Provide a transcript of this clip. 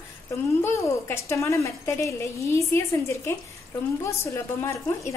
ரொம்ப கஷ்டமான மெத்தடே இல்லை, ஈஸியாக செஞ்சுருக்கேன். ரொம்ப சுலபமாக இருக்கும். இது.